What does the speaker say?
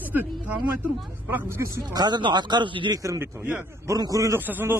Танымай тұрмын, бірақ бізге сөйтіп. Қазір мынау атқарушы директорым дейді. Иә. Бұрын көрген жоқсыз сонда.